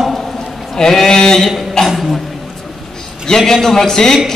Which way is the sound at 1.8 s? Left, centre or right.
Left.